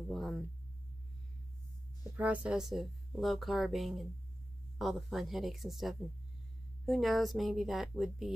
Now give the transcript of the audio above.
The process of low carbing and all the fun headaches and stuff, and who knows, maybe that would be